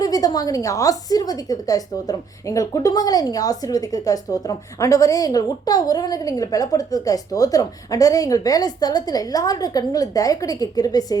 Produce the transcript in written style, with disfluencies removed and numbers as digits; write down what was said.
விதமாக நீங்கள் ஆசீர்வதிக்கிறதுக்காக ஸ்தோத்திரம். எங்கள் குடும்பங்களை நீங்கள் ஆசீர்வதிக்கிறதுக்காக ஸ்தோத்திரம். ஆண்டவரே, எங்கள் உற்றா உறவினர்களை நீங்கள் பலப்படுத்துறதுக்காக ஸ்தோத்திரம். ஆண்டவரே, எங்கள் வேலை ஸ்தலத்தில் எல்லாருடைய கண்களும் தய கிடைக்க கிருபை.